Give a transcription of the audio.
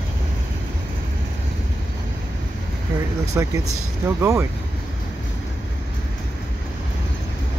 It looks like it's still going.